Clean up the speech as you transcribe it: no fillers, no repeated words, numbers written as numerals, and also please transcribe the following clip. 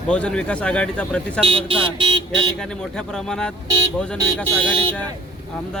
बहुजन विकास आघाडीचा प्रतिसाद बघता या ठिकाणी मोठ्या प्रमाणात बहुजन विकास आघाडीच्या आमदार.